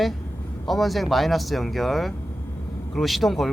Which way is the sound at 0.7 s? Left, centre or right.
Centre.